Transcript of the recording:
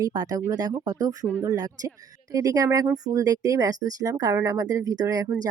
এই পাতাগুলো দেখো কত সুন্দর লাগছে। তো এদিকে আমরা এখন ফুল দেখতেই ব্যস্ত ছিলাম, কারণ আমাদের ভিতরে এখন।